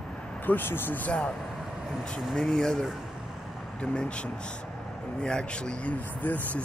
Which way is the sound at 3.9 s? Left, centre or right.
Centre.